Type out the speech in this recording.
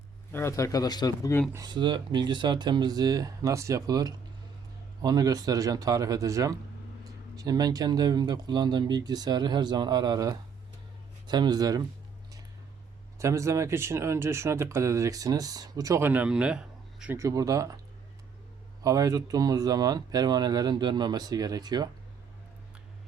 Evet arkadaşlar, bugün size bilgisayar temizliği nasıl yapılır onu göstereceğim, tarif edeceğim. Şimdi ben kendi evimde kullandığım bilgisayarı her zaman ara ara temizlerim. Temizlemek için önce şuna dikkat edeceksiniz. Bu çok önemli. Çünkü burada havayı tuttuğumuz zaman pervanelerin dönmemesi gerekiyor.